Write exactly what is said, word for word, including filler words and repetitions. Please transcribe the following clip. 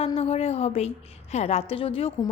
রান্নাঘরে হবেই। হ্যাঁ, রাতে যদিও ঘুমা।